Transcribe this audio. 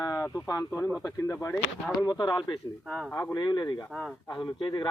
తుఫాన్తో మొత్తం కింద పడి ఆకులు మొత్తం రాలిపేసింది. ఆకులు ఏం లేదు ఇక అసలు చేతికి.